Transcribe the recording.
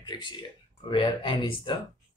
Matrix here, where n is the